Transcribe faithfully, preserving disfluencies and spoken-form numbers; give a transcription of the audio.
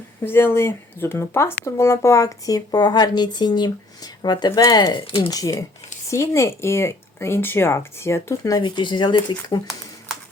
Взяли зубну пасту, була по акції, по гарній ціні. В А Т Б інші ціни і інші акції. А тут навіть ось взяли таку.